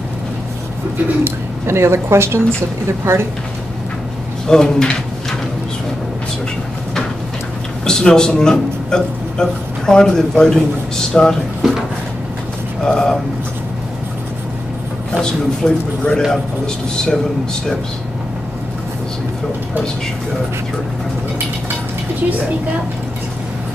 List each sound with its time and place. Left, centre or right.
1.2 s speech: right
4.5 s a man's voice: centre
7.8 s a man's voice: centre
12.8 s a man's voice: centre
15.2 s a man's voice: centre